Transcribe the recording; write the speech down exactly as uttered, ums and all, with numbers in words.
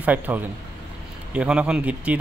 Five thousand. এইখন এখন গীতি।